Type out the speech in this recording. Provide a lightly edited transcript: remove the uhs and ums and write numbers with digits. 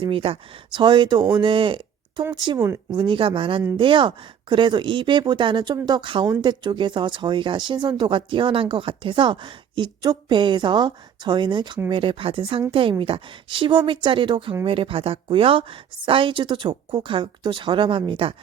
저희도 오늘 통치 문의가 많았는데요. 그래도 이 배보다는 좀 더 가운데 쪽에서 저희가 신선도가 뛰어난 것 같아서 이쪽 배에서 저희는 경매를 받은 상태입니다. 15m짜리로 경매를 받았고요. 사이즈도 좋고 가격도 저렴합니다.